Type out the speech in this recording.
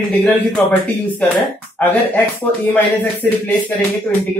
Integral की property use कर रहे हैं। अगर x को a minus x से रिप्लेस करेंगे तो इंटीग्रल।